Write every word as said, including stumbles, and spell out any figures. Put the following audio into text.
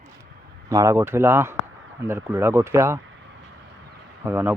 માળા ગોઠવેલા, અંદર કુલડા ગોઠવ્યા. હવે આના.